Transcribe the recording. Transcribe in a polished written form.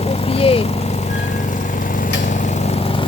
Oublié.